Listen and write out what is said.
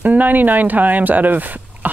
99 times out of